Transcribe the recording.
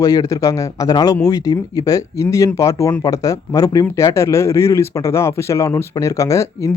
எடுத்திருக்காங்க. அதனால movie team இப்போ இந்தியன் பார்ட் 1 படத்தை மறுபடியும் தியேட்டர்ல ரீ ரிலீஸ் பண்றதா அஃபிஷியலாக அனௌன்ஸ் பண்ணியிருக்காங்க.